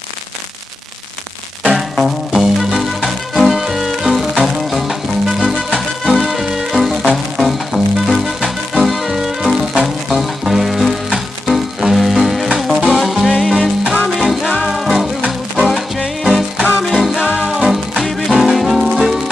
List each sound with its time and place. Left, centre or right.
1.8 s music: centre
16.2 s music: centre